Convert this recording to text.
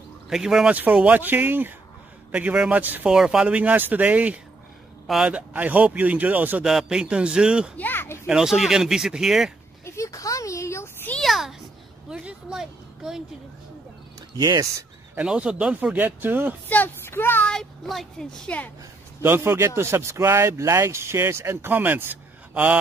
Thank you very much for watching. Thank you very much for following us today. I hope you enjoy also the Paignton Zoo. Yeah. And also you can visit here. If you come here, you'll see us. We're just like going to the cheetah. Yes. And also don't forget to subscribe, like, and share. Don't forget to subscribe, like, shares, and comments.